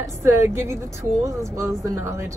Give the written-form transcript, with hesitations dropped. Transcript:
To give you the tools as well as the knowledge.